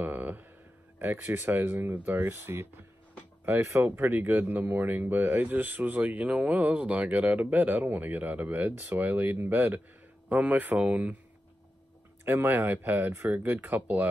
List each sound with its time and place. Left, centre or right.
0.0 s a sound: right
0.9 s speech: right
12.3 s speech: right